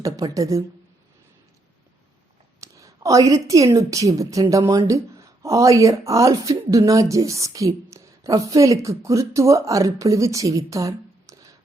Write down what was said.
சூட்டப்பட்டது. 1882ஆம் ஆண்டு ஆயர் ஆல்பின் டுனாஜெவ்ஸ்கி ரஃபேலுக்கு குருத்துவ அருள்பொழிவு செய்வித்தார்.